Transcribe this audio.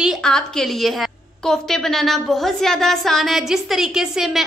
आपके लिए है। कोफ्ते बनाना बहुत ज़्यादा आसान है। जिस तरीके से मैं